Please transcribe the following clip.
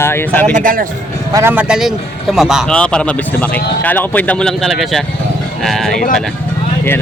Yun sabi ni Para madaling tumaba. Oo, para mabilis lumaki. Kala ko point mo lang talaga siya. Ah, yun pala. Yan.